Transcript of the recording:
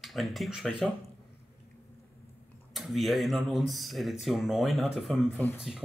Ein Tick schwächer. Wir erinnern uns, Edition 9 hatte 55,5.